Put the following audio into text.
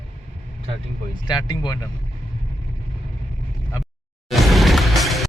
Starting point. Starting point ആണ്.